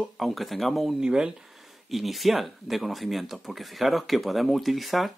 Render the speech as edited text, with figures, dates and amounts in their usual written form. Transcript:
Aunque tengamos un nivel inicial de conocimientos, porque fijaros que podemos utilizar